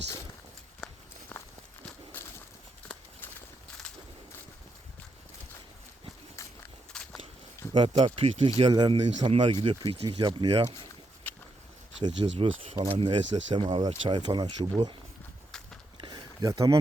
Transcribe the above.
Hatta piknik yerlerinde insanlar gidiyor piknik yapmaya. İşte cızbız falan neyse semaver, çay falan şu bu. Ya tamam.